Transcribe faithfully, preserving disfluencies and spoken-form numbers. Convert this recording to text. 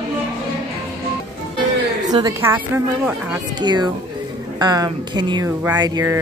So the cast member will ask you, um, can you ride your